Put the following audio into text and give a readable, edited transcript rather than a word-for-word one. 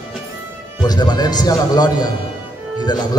Pues de València a la glòria i de la glòria.